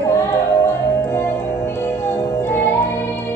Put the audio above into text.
Never be the same.